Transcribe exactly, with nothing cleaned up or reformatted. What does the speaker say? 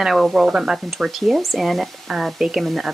And I will roll them up in tortillas and uh, bake them in the oven.